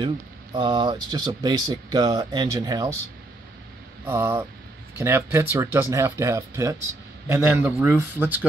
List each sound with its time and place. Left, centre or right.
0.0 s speech: right
4.0 s speech: centre